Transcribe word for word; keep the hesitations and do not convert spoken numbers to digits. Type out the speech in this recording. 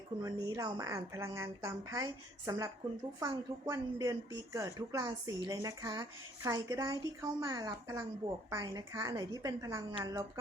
คุณวันนี้เรามาอ่านพลังงานตามไพ่สำหรับคุณผู้ฟังทุกวันเดือนปีเกิดทุกราศีเลยนะคะ ใครก็ได้ที่เข้ามารับพลังบวกไปนะคะอันไหนที่เป็นพลังงานลบ